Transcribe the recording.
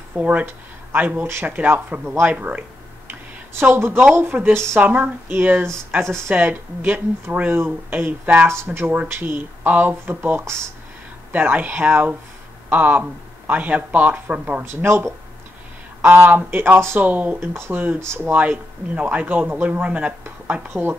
For it, I will check it out from the library. So the goal for this summer is, as I said, getting through a vast majority of the books that I have bought from Barnes & Noble. It also includes, like, I go in the living room and I pull a